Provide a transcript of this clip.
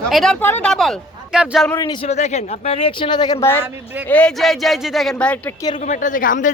এটার পরে double. Cup jhalmuri নিছিল, দেখেন আপনার রিঅ্যাকশনটা দেখেন ভাই, এই যে এই যে এই যে দেখেন ভাই, একটা কিরকম একটা যে ঘাম দিয়ে।